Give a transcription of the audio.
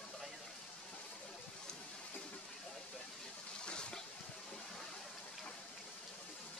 (no speech)